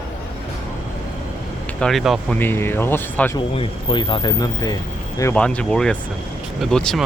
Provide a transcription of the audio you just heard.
기다리다 보니 6시 45분이 거의 다 됐는데 이거 맞는지 모르겠어요. 놓치면.